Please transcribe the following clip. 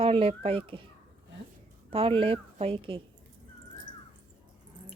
తాడు లేపు పైకి, తాడు లేపు పైకి.